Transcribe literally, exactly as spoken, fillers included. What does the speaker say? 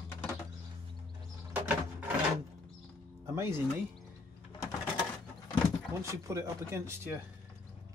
And amazingly, once you put it up against your